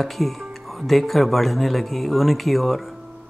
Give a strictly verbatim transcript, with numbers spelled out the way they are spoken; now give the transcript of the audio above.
और देखकर बढ़ने लगी उनकी ओर।